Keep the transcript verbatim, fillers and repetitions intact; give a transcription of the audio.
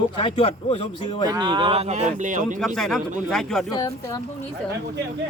สายจวดโอ้ยสมซื้อไว้ นี่ก็ว่างามแล้ว สมกับใส่น้ำสกุลสายจวดอยู่ เสริมเสริมพรุ่งนี้เสริม โอเคโอเค